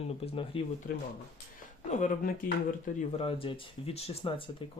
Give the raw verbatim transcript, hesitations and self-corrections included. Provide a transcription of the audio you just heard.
Без нагріву тримали. Ну, виробники інверторів радять від шістнадцяти.